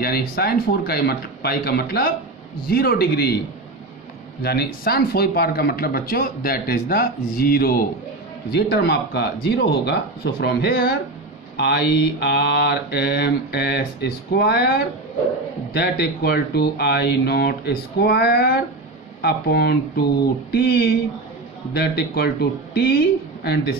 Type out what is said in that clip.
यानी साइन 4 का पाई का मतलब 0 डिग्री, यानी साइन 4 पाई का मतलब बच्चों that is the 0। ये टर्म आपका 0 होगा। So from here I R M S square that equal to I naught square upon 2T that equal to T and this.